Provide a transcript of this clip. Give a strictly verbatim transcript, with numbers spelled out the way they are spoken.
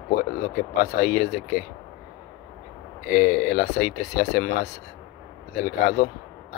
Lo que pasa ahí es de que eh, el aceite se hace más delgado.